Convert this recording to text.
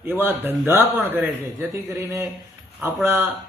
એવા ધંધા પણ કરે છે, જેથી કરીને આપણા.